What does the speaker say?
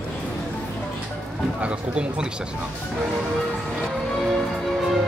なんかここも混んできたしな。